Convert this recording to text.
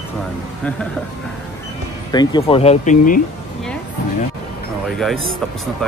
Fun. Thank you for helping me. Yes. Yeah. Okay guys, tapos na tayo.